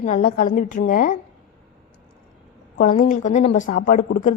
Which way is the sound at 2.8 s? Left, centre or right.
Left.